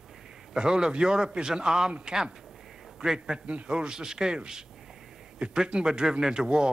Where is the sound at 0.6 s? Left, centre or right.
Centre.